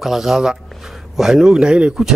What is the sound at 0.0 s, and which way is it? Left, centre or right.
Speech, centre.